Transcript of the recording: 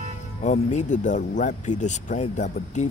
Amid the rapid spread of